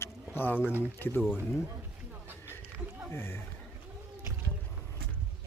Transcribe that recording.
광은 기도원. 예.